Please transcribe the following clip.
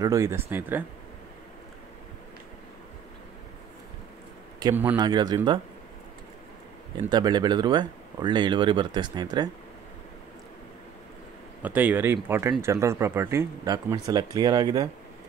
ಎರಡೂ ಇದೆ ಸ್ನೇಹಿತರೆ. ಕೆಮ್ಮಣ್ಣಾಗಿರೋದ್ರಿಂದ ಎಂಥ ಬೆಳೆ ಬೆಳೆದ್ರೂ ಒಳ್ಳೆ ಇಳುವರಿ ಬರುತ್ತೆ ಸ್ನೇಹಿತರೆ. ಮತ್ತು ಈ very important general property, documents ಎಲ್ಲ ಕ್ಲಿಯರ್ ಆಗಿದೆ.